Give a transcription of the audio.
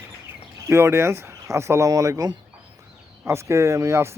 প্রিয় অডিয়েন্স, আসসালামু আলাইকুম। আজকে আমি আসছি।